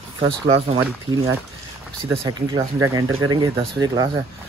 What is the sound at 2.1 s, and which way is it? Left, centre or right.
Speech, centre.